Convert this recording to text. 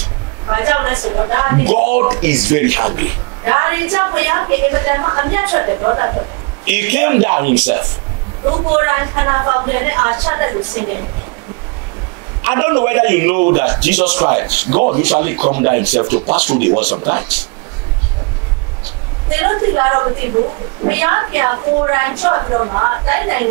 ဘာကြောင့်လဲဆိုတော့ဒါတွေ God is very angry. ဒါတွေကြောင့်ဘုရားခင်အင်မတန်မှအမျက်ထွက်တယ်ဒေါသထွက်တယ်။ He came down himself. သူကိုယ်တိုင်ခန္ဓာပေါင်တယ်နဲ့အာရှတိုက်ကိုဆင်းတယ်။ I don't know whether you know that Jesus Christ, God usually come down himself to pass through the world sometimes. သင်တို့သိလားတော့မသိဘူး။ဘုရားခင်ကိုယ်တိုင်ကြွပြီးတော့မှတိုင်းနိုင်ငံ။